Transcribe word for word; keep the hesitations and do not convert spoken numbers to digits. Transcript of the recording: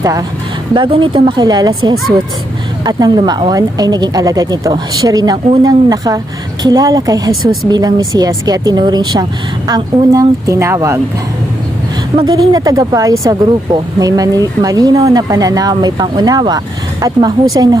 Bago nito makilala si Jesus at nang lumaon ay naging alagad nito. Siya rin ang unang nakakilala kay Jesus bilang Mesiyas, kaya tinuring siyang ang unang tinawag. Magaling na tagapayo sa grupo, may mani- malinaw na pananaw, may pangunawa at mahusay na.